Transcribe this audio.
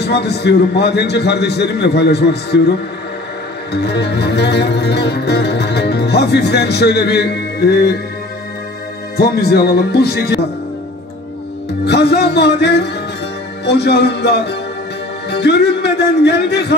Paylaşmak istiyorum. Madenci kardeşlerimle paylaşmak istiyorum. Hafiften şöyle bir fon müziği alalım. Bu şekilde. Kaza maden ocağında görünmeden geldi.